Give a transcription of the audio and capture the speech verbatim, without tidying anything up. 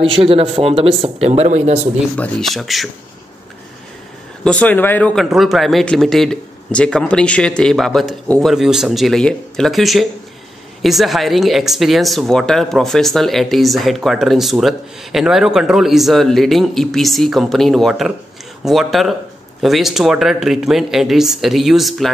છે જેના ફોર્મ તમે સપ્ટેમ્બર મહિના સુધી ભરી શકશો. દોસ્તો, enviro control private limited જે કંપની છે તે બાબત ઓવરવ્યૂ સમજી લઈએ. લખ્યું છે, is a hiring experienced water professional at its headquarter in Surat. Enviro Control is a leading E P C company in water, water, waste water treatment and its reuse plant.